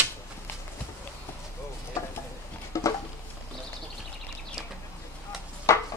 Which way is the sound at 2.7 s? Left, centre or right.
Left.